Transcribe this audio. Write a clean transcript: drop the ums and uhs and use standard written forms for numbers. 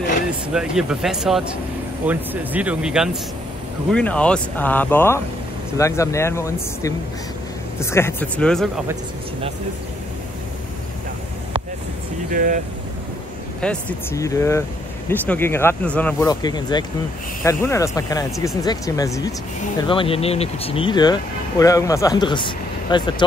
Ist hier bewässert und sieht irgendwie ganz grün aus, aber so langsam nähern wir uns des Rätsels Lösung, auch wenn es jetzt ein bisschen nass ist. Ja, Pestizide, Pestizide, nicht nur gegen Ratten, sondern wohl auch gegen Insekten. Kein Wunder, dass man kein einziges Insekt hier mehr sieht, denn wenn man hier Neonicotinoide oder irgendwas anderes, weiß der